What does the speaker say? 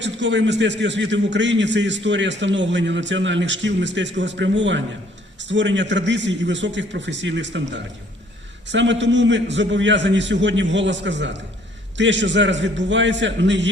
Початкової мистецької освіти в Україні – це історія становлення національних шкіл мистецького спрямування, створення традицій і високих професійних стандартів. Саме тому ми зобов'язані сьогодні вголос сказати: те, що зараз відбувається, не є.